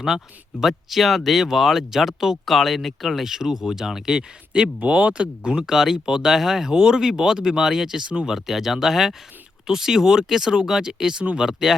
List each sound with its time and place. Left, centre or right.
0.6 s speech: centre
4.8 s speech: right
5.7 s speech: centre